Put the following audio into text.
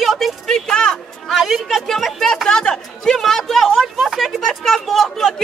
Eu tenho que explicar. A lírica aqui é mais pesada. Te mato, é hoje você que vai ficar morto aqui.